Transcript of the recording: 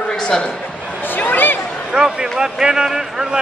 Ring 7. Shoot it! Sophie, left hand on her left.